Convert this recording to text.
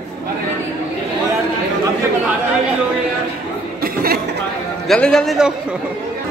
जल्दी जल्दी दो।